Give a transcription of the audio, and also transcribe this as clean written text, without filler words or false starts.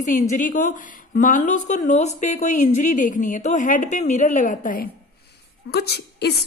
Injury को, मान लो उसको नोज पे कोई इंजरी देखनी है तो हेड पे मिरर लगाता है कुछ इस।